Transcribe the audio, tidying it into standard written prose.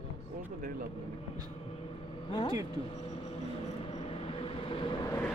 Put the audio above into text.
ওর তো দেখে লাভ নেই। একটু একটু।